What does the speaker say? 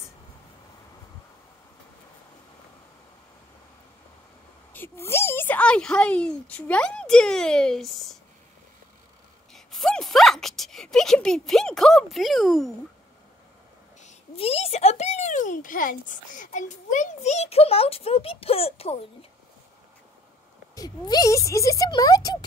These are hydrangeas. Fun fact, they can be pink or blue. These are balloon plants, and when they come out, they'll be purple. This is a tomato.